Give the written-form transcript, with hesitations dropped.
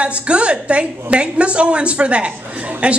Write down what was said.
That's good. Thank Miss Owens for that. And